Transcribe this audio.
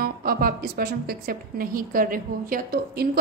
अब आप इस पर्सन को एक्सेप्ट नहीं कर रहे हो, या तो इनको।